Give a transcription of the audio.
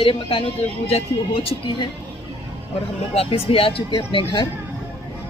मेरे मकान में जो पूजा थी वो हो चुकी है और हम लोग वापस भी आ चुके हैं अपने घर।